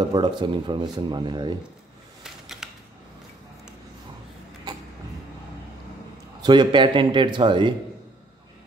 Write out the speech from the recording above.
Production information भने है। सो यो प्याटेन्टेड छ है।